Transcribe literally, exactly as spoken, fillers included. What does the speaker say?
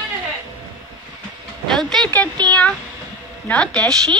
Tauteketian, no teshi.